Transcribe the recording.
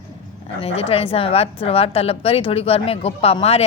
અને જેઠાણી સામે વાર્તાલાપ કરી, થોડીક વાર મેં ગપ્પા માર્યા.